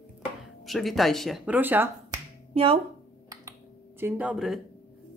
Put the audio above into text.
Przywitaj się. Mrusia. Miał. Dzień dobry.